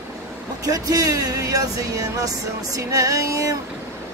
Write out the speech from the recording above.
Bu kötü yazıyı nasıl sileyim?